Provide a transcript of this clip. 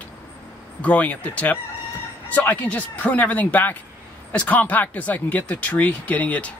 growing at the tip. So I can just prune everything back as compact as I can get the tree, getting it